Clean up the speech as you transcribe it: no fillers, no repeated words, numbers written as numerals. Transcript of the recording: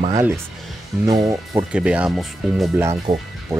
No porque veamos humo blanco por